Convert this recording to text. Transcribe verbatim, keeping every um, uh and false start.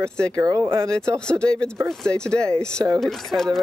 Birthday girl, and it's also David's birthday today, so it's kind of